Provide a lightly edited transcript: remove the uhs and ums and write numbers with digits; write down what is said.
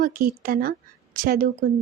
కీర్తన చదువుకుందాం.